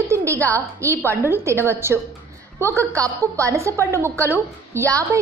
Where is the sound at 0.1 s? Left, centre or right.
Centre.